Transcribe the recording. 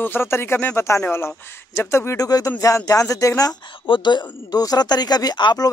दूसरा तरीका मैं बताने वाला हूँ। जब तक वीडियो को एकदम ध्यान से देखना, वो दूसरा तरीका भी आप लोग।